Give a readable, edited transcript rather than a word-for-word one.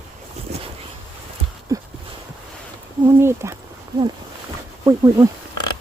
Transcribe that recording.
โอ้ นี่จ้ะเพื่อน อุ้ย อุ้ย อุ้ย